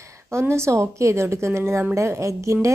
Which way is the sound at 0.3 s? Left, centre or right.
Right.